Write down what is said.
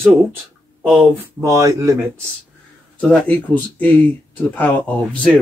Result of my limits. So that equals e to the power of 0.